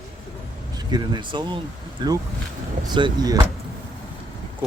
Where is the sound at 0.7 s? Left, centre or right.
Centre.